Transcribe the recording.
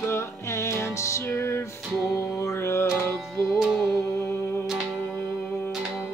The answer for a voice.